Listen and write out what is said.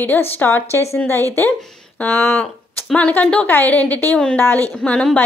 Video start చేసింది అయితే మనకంటూ ఒక ఐడెంటిటీ ఉండాలి. మనం.